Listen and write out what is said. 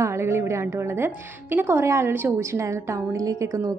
ആളുകൾ ഇവിടെയാണ് ഉള്ളത്. പിന്നെ കുറേ ആളുകൾ ചോദിച്ചിട്ടുണ്ടായിരുന്നു ടൗണിലേക്കൊക്കെ.